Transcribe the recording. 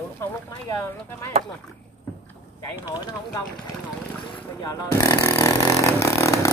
Không lúc máy ra nó cái máy này nè. Chạy hồi nó không công, chạy hồi bây giờ lo.